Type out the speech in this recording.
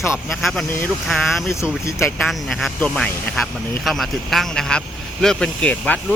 ช็อปนะครับวันนี้ลูกค้ามิตซูบิชิไทรทันนะครับ ตัวใหม่นะครับ วันนี้เข้ามาติดตั้งนะครับ เลือกเป็นเกจวัดรุ่น